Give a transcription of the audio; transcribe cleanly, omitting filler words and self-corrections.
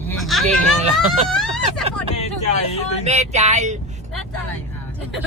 จริงเหรอ แน่ใจ แน่ใจ อะไรคะ